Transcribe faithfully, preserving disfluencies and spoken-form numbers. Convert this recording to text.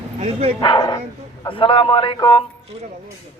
আসসালামু আলাইকুম।